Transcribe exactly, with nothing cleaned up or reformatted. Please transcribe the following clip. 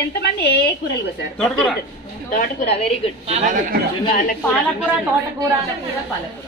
ఎంతమంది ఏ కూరలు కోసారు? తోటకూర. తోటకూర, వెరీ గుడ్. పాలకూర, తోటకూర. పాలకూర.